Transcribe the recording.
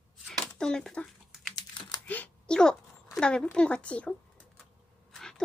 너무 예쁘다. 이거 나 왜 못 본 거 같지 이거?